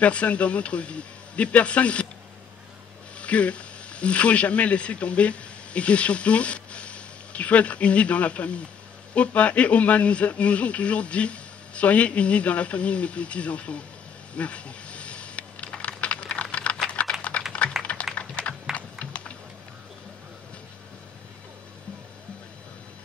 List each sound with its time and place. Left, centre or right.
0.0 s a man's voice: left
3.2 s a man's voice: left
14.3 s a sound: left
16.5 s typing: left
17.1 s typing: centre
17.5 s typing: left